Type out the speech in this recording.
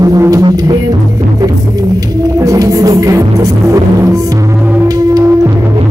Llena de cantos y flores.